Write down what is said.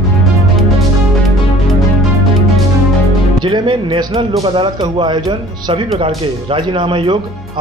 जिले में नेशनल लोक अदालत का हुआ आयोजन, सभी प्रकार के राजीनामा योग्य।